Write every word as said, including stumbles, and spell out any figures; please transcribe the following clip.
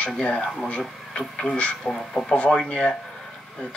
Nie, może tu, tu już po, po, po wojnie.